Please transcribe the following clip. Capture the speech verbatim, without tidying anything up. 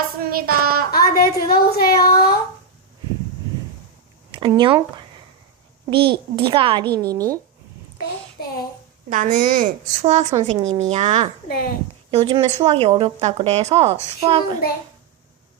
왔습니다. 아, 네, 들어오세요. 안녕. 니, 니가 아린이니? 네, 네. 나는 수학 선생님이야. 네. 요즘에 수학이 어렵다 그래서 수학 쉬운데.